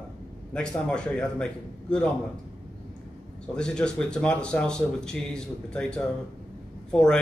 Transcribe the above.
Next time I'll show you how to make a good omelette. So this is just with tomato salsa, with cheese, with potato, 4